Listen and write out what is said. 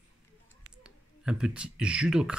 Un petit judo.